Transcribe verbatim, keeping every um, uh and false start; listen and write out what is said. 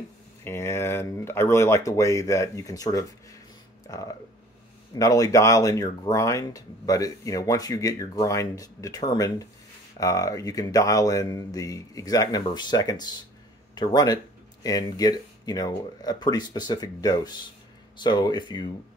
And I really like the way that you can sort of uh, not only dial in your grind, but it, you know, once you get your grind determined, uh, you can dial in the exact number of seconds to run it and get, you know, a pretty specific dose. So if you